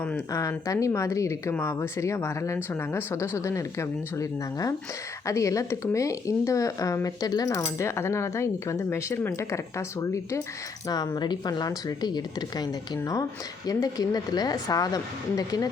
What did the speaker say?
தண்ணி மாதிரி இருக்குது மாவு, சரியாக வரலைன்னு சொன்னாங்க. சொத சொதன்னு இருக்குது அப்படின்னு சொல்லியிருந்தாங்க. அது எல்லாத்துக்குமே இந்த மெத்தடில் நான் வந்து அதனால தான் இன்றைக்கி வந்து மெஷர்மெண்ட்டை கரெக்டாக சொல்லிவிட்டு நான் ரெடி பண்ணலான்னு சொல்லிட்டு எடுத்திருக்கேன். இந்த கிண்ணம் எந்த கிண்ணத்தில் சாதம், இந்த கிண்ண.